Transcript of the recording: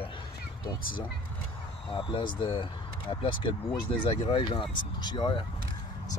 ton tison. À la place que le bois se désagrège en petite poussière, ça